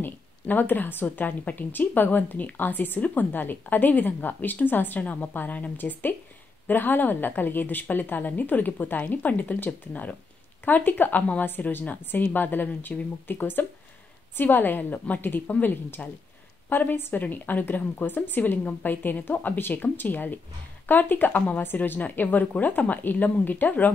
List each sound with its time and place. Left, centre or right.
0.0 s a woman's voice: left